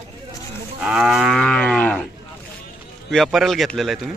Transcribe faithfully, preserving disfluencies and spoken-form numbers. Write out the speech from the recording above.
व्यापाऱ्याला घेतलेला आहे तुम्ही?